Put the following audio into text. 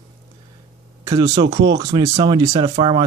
Because it was so cool, because when you summoned, you sent a fire monster.